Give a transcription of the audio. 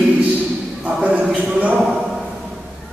Απέναντι στο λαό.